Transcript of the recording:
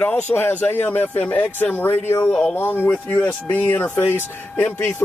It also has AM, FM, XM radio along with USB interface, MP3.